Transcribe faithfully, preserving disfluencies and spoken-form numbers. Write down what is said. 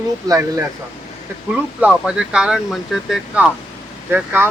कुलूप लायलेलें आसा. ते कुलूप लावपाचें कारण म्हणजे तें काम, तें काम.